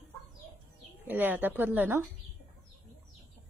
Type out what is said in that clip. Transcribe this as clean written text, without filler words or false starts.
แล้วแต่เพิ่นเลยเนาะ